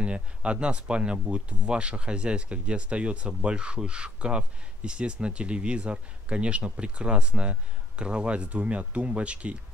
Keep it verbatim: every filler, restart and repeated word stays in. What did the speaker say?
Одна спальня будет ваша хозяйская, где остается большой шкаф, естественно, телевизор, конечно, прекрасная кровать с двумя тумбочками.